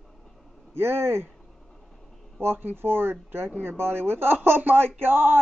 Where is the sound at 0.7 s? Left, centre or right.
Right.